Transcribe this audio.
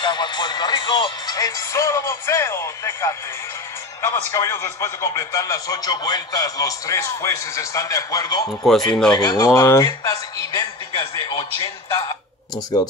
Caguas, Puerto Rico, en Solo Boxeo Tecate. Damas y caballeros, después de completar las 8 vueltas, los tres jueces están de acuerdo. Of course, we know who won. Tarjetas idénticas de 80. Let's go.